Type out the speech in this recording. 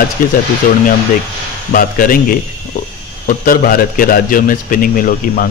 आज के इस एपिसोड में हम बात करेंगे उत्तर भारत के राज्यों में स्पिनिंग मिलों की मांग।